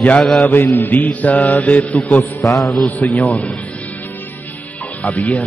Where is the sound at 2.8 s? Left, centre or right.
Left.